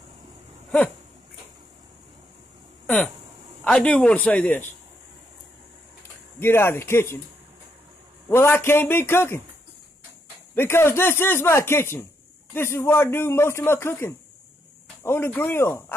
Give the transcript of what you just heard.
Huh. I do want to say this. Get out of the kitchen. Well, I can't be cooking. Because this is my kitchen. This is where I do most of my cooking. On the grill.